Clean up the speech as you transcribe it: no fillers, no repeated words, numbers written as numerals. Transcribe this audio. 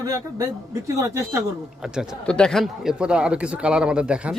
বিক্রি করার চেষ্টা করবো। আচ্ছা আচ্ছা, তো দেখান এরপর আরো কিছু কালার আমাদের দেখান।